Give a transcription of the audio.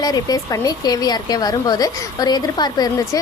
Replace பண்ணி KVRK வரும்போது ஒரு எதிர்பார்ப்பு இருந்துச்சு.